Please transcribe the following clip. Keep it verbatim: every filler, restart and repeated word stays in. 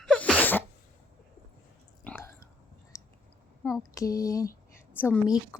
Okay, so మీకు.